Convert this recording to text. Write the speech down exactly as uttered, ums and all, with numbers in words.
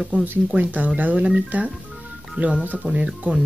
Con cincuenta doblado a la mitad, lo vamos a poner con